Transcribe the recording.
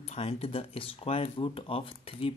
Find the square root of 3.